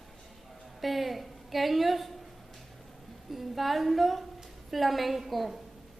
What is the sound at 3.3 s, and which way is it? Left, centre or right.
A woman's voice, centre.